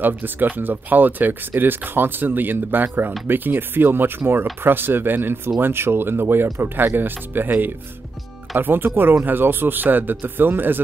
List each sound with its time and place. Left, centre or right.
0.0 s speech: right